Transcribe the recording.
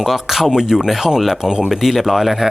ก็เข้ามาอยู่ในห้องแลบของผมเป็นที่เรียบร้อยแล้วนะฮะ